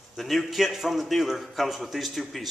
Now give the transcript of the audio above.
The new kit from the dealer comes with these two pieces.